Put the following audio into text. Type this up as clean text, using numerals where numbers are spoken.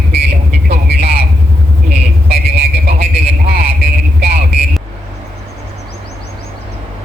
มีเรามีโชคมีลาภ ไปยังไงก็ต้องให้เดิน5เดิน9เดิน